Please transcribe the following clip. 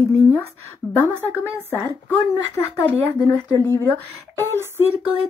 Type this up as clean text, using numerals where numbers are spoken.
Niños, vamos a comenzar con nuestras tareas de nuestro libro El Circo de